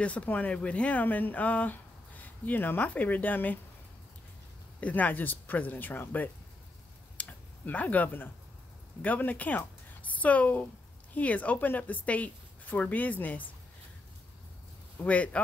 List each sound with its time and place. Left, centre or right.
0.0 s speech: left
4.7 s speech: left
7.2 s a sound: left
9.0 s speech: left
15.0 s speech: left